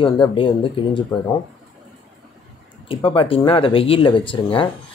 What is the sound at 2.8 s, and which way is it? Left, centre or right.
Speech, centre.